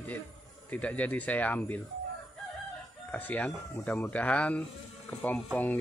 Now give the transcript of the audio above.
Tidak jadi saya ambil. Kasihan, mudah-mudahan kepompong.